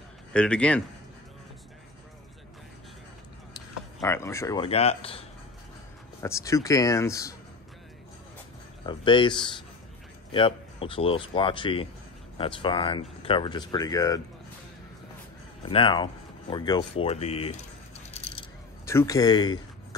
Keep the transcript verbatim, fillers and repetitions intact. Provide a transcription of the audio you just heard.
Hit it again. All right, let me show you what I got. That's two cans of base. Yep, looks a little splotchy. That's fine. Coverage is pretty good. And now we'll go for the two K.